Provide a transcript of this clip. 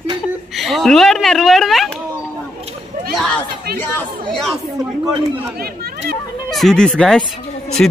ᱨᱩᱣᱟᱹᱲ ᱢᱮ, ᱨᱩᱣᱟᱹᱲ ᱢᱮ᱾ See this, guys. See.